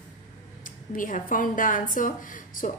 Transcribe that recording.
We have found the answer. So